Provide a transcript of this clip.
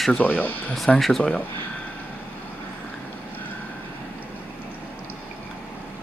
左右，在30左右。